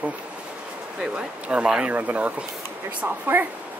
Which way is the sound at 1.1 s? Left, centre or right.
Right.